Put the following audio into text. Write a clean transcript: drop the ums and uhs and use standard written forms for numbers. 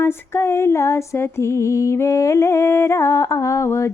કૈલાસથી વેલેરા આવજો.